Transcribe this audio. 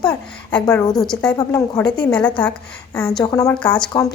একবার রোদ হচ্ছে, তাই ভাবলাম ঘরেতেই মেলা থাক। যখন আমার কাজ কমপ্লিট।